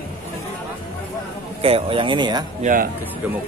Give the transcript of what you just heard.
Oke, oh yang ini ya. Ya. Gemuk.